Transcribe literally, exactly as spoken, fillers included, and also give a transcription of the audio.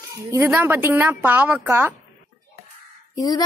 இதுதான் பாத்தீங்கன்னா பாவக்காய். இதுதான்.